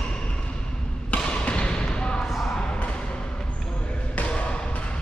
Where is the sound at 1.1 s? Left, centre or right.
Left.